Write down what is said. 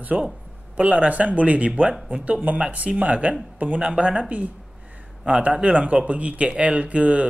So pelarasan boleh dibuat untuk memaksimalkan penggunaan bahan api. Tak adalah kau pergi KL ke.